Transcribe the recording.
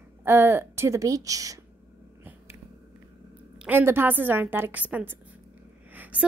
to the beach. And the passes aren't that expensive. So